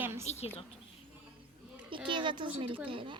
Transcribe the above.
230. 230 mil TL.